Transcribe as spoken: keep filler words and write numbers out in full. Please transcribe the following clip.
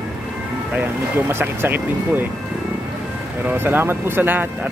Kaya medyo masakit-sakit din po eh. Pero salamat po sa lahat at